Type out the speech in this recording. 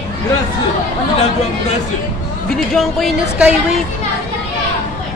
Grazie. Ginagawa mo grazie. Binidyohan ko yun yung Skyway.